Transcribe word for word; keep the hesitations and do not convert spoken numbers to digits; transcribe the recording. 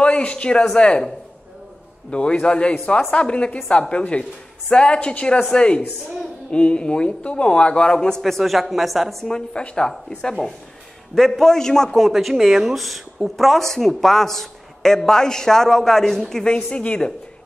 dois tira zero. dois, olha aí, só a Sabrina que sabe, pelo jeito. sete tira seis. Um, muito bom. Agora algumas pessoas já começaram a se manifestar. Isso é bom. Depois de uma conta de menos, o próximo passo é baixar o algarismo que vem em seguida.